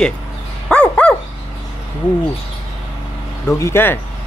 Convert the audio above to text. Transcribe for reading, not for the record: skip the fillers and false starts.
Doggy कहाँ है?